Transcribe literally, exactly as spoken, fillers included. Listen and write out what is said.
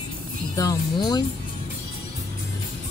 Домой.